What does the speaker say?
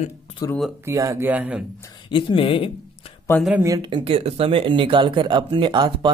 शुरू किया गया है। इसमें 15 मिनट के समय निकालकर अपने आसपास।